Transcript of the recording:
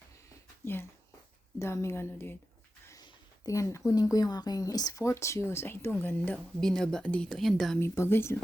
Yan. Daming ano dito. Tingnan, kunin ko yung aking sports shoes. Ay, ito ang ganda. Oh. Binaba dito. Ayan, dami pa, guys. Oh.